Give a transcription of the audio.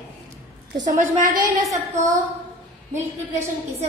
तो समझ में आ गए ना सबको मिल्क प्रिपरेशन किसे?